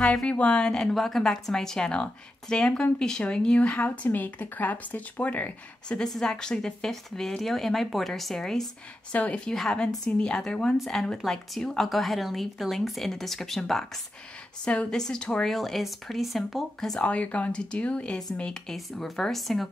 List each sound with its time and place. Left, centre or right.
0.0 s speech: centre
6.0 s speech: centre
9.1 s speech: centre
9.5 s a woman's voice: centre
17.0 s speech: centre